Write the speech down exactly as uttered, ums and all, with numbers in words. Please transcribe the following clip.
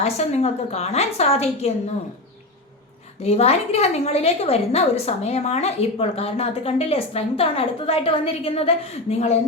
നിങ്ങൾക്ക് കാണാൻ സാധിക്കുന്നു. ദൈവാനുഗ്രഹം നിങ്ങളിലേക്ക് വരുന്ന ഒരു സമയമാണ് ഇപ്പോൾ. കാരണം അത് കണ്ടില്ലേ, സ്ട്രെങ്ത് ആണ് അടുത്തതായിട്ട് വന്നിരിക്കുന്നത്. നിങ്ങൾ.